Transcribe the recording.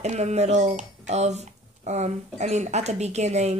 In the middle of, I mean, at the beginning.